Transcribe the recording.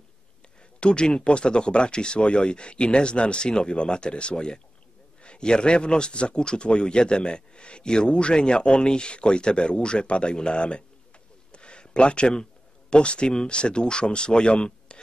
Tuđin postadoh braći svojoj i neznan sinovima matere svoje. Jer revnost za kuću tvoju jede me i ruženja onih koji tebe ruže padaju na me. Plačem, postim se dušom svojom.